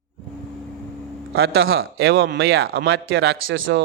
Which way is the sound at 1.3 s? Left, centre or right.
Right.